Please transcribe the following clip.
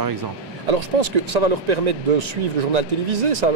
Par exemple? Alors je pense que ça va leur permettre de suivre le journal télévisé, ça va